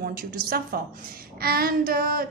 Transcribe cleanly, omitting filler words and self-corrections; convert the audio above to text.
Want you to suffer. And